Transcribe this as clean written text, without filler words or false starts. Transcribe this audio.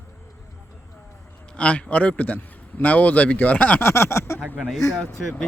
আয়, আরও একটু দেন না, ও যাবি কি ওরা। থাকবে না, এটা হচ্ছে।